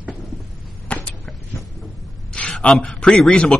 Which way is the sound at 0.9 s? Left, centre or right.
Left.